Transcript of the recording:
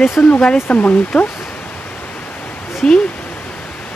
Esos lugares tan bonitos. Sí.